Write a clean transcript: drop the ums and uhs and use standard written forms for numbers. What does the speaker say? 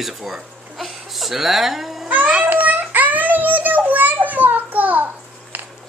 Use it for? Select. I want to use a red marker.